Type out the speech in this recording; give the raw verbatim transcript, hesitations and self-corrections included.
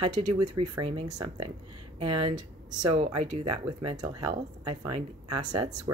Had to do with reframing something. And so I do that with mental health. I find assets where